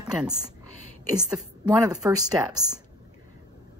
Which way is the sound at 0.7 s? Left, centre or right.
Right.